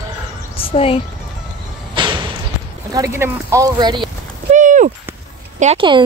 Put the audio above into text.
Slay. I gotta get him all ready. Woo! Yeah, I can.